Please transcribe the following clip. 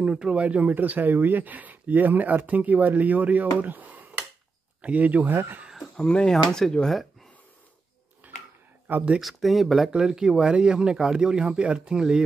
Neutral wire जो metre से आई हुई है, ये हमने अर्थिंग की वायर ली हो रही है। और ये जो है हमने यहाँ से जो है आप देख सकते हैं ये ब्लैक कलर की वायर है, ये हमने काट दी और यहाँ पे अर्थिंग ली।